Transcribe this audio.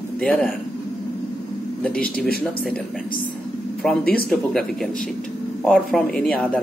There are the distribution of settlements. From this topographical sheet or from any other.